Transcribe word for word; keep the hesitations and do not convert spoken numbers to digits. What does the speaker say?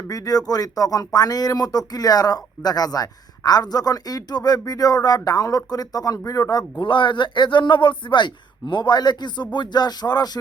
Video করি তখন পানির মতো ক্লিয়ার দেখা যায়, আর যখন ইউটিউবে ভিডিওটা ডাউনলোড করি তখন ভিডিওটা ঘোলা হয়ে যায়। এজন্য বলছি ভাই, মোবাইলে কিছু বুঝা সরাসরি।